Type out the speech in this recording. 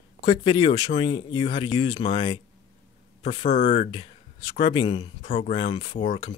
Quick video showing you how to use my preferred scrubbing program for